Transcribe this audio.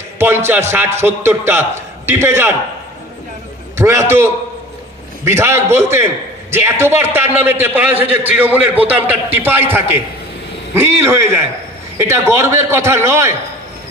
50, 60, 70টা টিপে যান। প্রয়াত বিধায়ক বলতেন যে এতবার তার নামে টেপা হয়েছে যে তৃণমূলের বোতামটা টিপাই থাকে, নীল হয়ে যায়। এটা গর্বের কথা নয়।